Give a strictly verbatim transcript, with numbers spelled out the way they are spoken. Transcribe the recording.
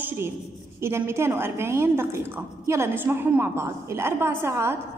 إذا مئتين وأربعين دقيقة. يلا نجمعهم مع بعض. الأربع ساعات.